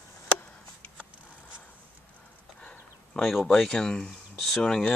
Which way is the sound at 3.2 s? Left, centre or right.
Centre.